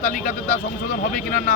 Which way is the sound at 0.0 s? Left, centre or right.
Left.